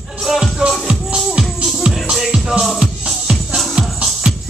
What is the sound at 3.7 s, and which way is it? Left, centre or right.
Music, centre.